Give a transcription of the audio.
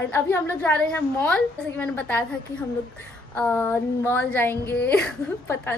अभी हम लोग जा रहे हैं मॉल। जैसे कि मैंने बताया था कि हम लोग मॉल जाएंगे। पता।